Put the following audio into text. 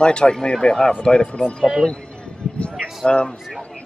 They take me about half a day to put on properly.